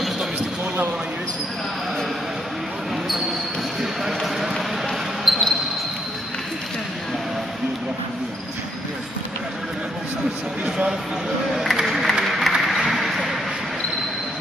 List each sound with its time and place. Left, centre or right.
4.0 s basketball bounce: centre
11.5 s music: centre
12.3 s a sound: centre